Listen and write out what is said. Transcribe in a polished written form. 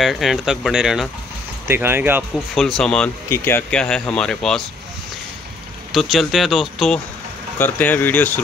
And तक बने रहना, दिखाएंगे आपको फुल सामान कि क्या क्या है हमारे पास। तो चलते हैं दोस्तों, करते हैं वीडियो शुरू।